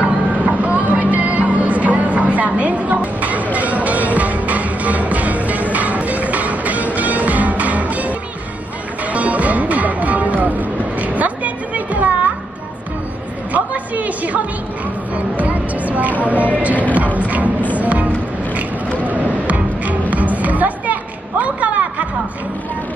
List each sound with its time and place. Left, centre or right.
0.0 s music: right
9.1 s music: right
13.5 s a sound: right
15.1 s music: right
19.0 s music: right